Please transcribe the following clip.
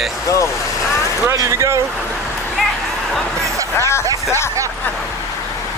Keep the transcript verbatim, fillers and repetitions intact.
Go. Ready to go? Yes.